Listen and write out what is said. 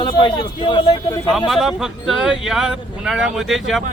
आम्हाला फक्त या उन्हाळ्यामध्ये ज्या